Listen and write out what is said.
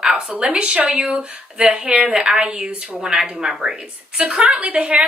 Out. So let me show you the hair that I use for when I do my braids. So currently the hair